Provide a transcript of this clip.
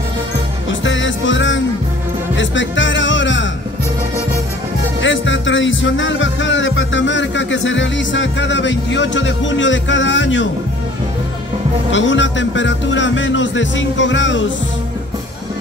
Ustedes podrán espectar ahora esta tradicional bajada de Patamarca que se realiza cada 28 de junio de cada año, con una temperatura menos de 5 grados.